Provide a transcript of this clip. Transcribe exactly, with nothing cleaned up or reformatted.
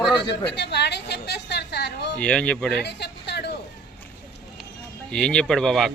దొరికితే వాడే చెప్పేస్తాడు సారు. ఏం చెప్పాడు? వాడే చెప్తాడు. ఏం చెప్పాడు బాబా?